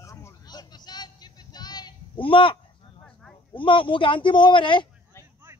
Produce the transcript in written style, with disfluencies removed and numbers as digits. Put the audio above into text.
උම්මා උම්මා මූගේ අන්තිම ඕවරේ.